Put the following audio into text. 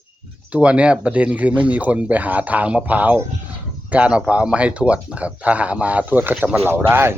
ทุกวันนี้ประเด็นคือไม่มีคนไปหาทางมะพร้าว ก้านมะพร้าวมาให้ทวดนะครับ ถ้าหามาทวดก็จะมาเหลาได้